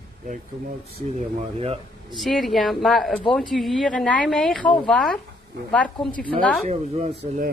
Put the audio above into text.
Ja, ik kom uit Syrië, maar ja. Syrië, maar woont u hier in Nijmegen of waar? Ja. Waar komt u vandaan? ماشي يا باشمهندس. سلام.